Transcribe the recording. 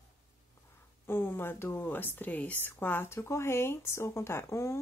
Uma, duas, três, quatro correntes. Vou contar 1,